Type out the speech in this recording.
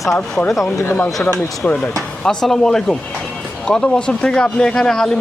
Serve করে তখন কিন্তু মাংসটা মিক্স করে দেয়। আসসালামু আলাইকুম। কত বছর থেকে আপনি এখানে হালিম